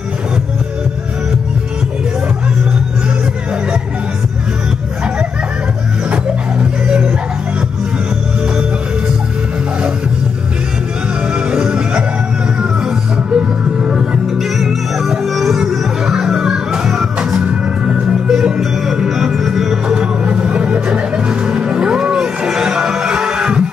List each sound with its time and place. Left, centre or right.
6.6 s dog: right
11.5 s music: centre
19.9 s music: centre